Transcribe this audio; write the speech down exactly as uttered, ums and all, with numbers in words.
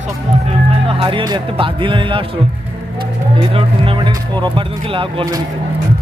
ସ୍ୱପ୍ନ ସେମିଫାଇନାଲ ହାରିଗଲି, ଏତେ ବାଧିଲାଣି ଲାଷ୍ଟର। ଏଇଥର ଟୁର୍ଣ୍ଣାମେଣ୍ଟ ରବିବାର ଦିନ ଥିଲା, ଆଉ ଗଲେନି।